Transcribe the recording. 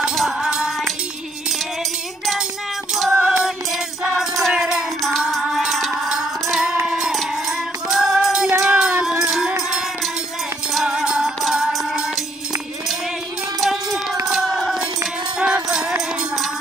भाई, तेरी बिन बोले सबर ना आवे, बोल्या नणद का भाई, तेरी बिन बोले सबर ना।